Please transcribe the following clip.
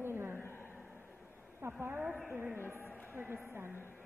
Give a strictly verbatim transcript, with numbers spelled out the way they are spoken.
Winner, Kaparov Ernest, Kyrgyzstan.